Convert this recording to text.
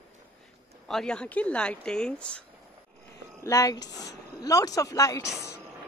और यहाँ की lightings, lights, lots of lights.